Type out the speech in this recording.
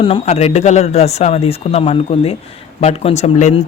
ఆ red colour dress ఆమె తీసుకుందాం అనుకుంది, బట్ కొంచెం లెంత్.